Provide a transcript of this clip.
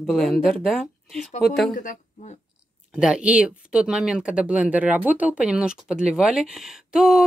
Блендер, да. И вот так. Да, и в тот момент, когда блендер работал, понемножку подливали, то